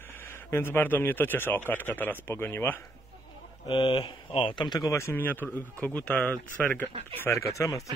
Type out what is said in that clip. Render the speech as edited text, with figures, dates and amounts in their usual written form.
Więc bardzo mnie to cieszy. O, kaczka teraz pogoniła. O, tamtego właśnie miniatur koguta cwerga, co ja mam z tym?